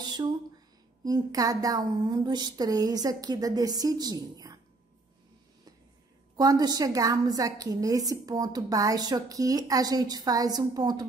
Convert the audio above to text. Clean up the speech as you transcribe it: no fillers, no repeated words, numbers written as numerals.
Em cada um dos três aqui da descidinha. Quando chegarmos aqui nesse ponto baixo aqui, a gente faz um ponto.